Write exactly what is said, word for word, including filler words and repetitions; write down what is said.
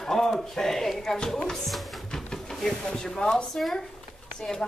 Okay. Okay, here comes your, oops. Here comes your ball, sir. Stand behind.